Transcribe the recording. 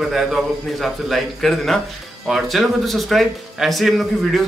बताया तो आप अपने हिसाब से लाइक कर देना और चैनल को तो सब्सक्राइब। ऐसे ही हम लोग की वीडियोस।